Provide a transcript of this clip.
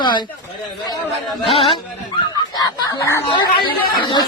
হ্যাঁ।